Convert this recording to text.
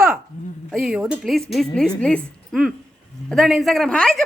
అయ్యో వద్దు, please please please please. అదండి ఇన్స్టాగ్రామ్. హాయ్.